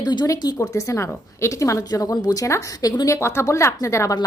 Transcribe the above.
দুইজনে কি করতেছেন আরো, এটা কি মানুষ জনগণ বুঝে না? এগুলো নিয়ে কথা বললে আপনাদের আবার।